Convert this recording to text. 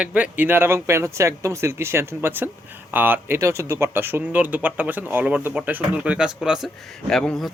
থাকবে। ইনার এবং প্যান্ট হচ্ছে একদম সিল্কি শ্যান্টেন পাচ্ছেন। আর এটা হচ্ছে দুপাট্টা, সুন্দর দুপাট্টা পাচ্ছেন, অল ওভার দুপাট্টায় সুন্দর করে কাজ করা আছে এবং।